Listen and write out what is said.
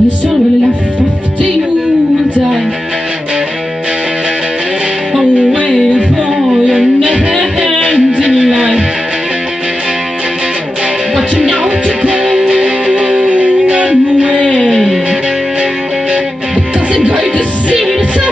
Your soul will laugh after you will die. I'm waiting for your never-ending life. Watching out to go run away, because I'm going to see the